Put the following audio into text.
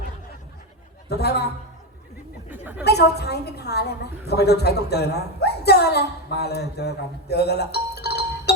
ชดใช้มา ไม่ชดใช้เป็นหาอะไรไหม ทำไมชดใช้ต้องเจอนะ เจอเลย มาเลยเจอกัน เจอกันละ